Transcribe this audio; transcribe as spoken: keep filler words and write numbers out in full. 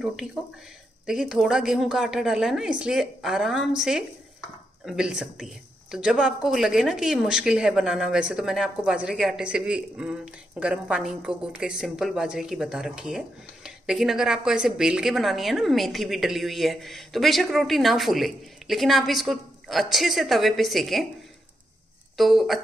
रोटी को। देखिए थोड़ा गेहूं का आटा डाला है ना, इसलिए आराम से बिल सकती है। तो जब आपको लगे ना कि ये मुश्किल है बनाना, वैसे तो मैंने आपको बाजरे के आटे से भी गर्म पानी को गूंथ के सिंपल बाजरे की बता रखी है, लेकिन अगर आपको ऐसे बेल के बनानी है ना, मेथी भी डली हुई है, तो बेशक रोटी ना फूले, लेकिन आप इसको अच्छे से तवे पे सेकें तो।